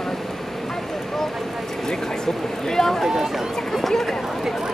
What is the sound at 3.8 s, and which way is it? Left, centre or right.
Run, centre.